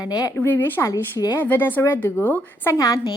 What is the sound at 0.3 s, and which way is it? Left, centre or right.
Speech, left.